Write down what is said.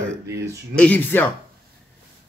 Égyptiens.